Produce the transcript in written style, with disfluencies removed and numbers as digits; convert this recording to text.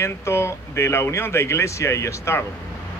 De la unión de Iglesia y Estado.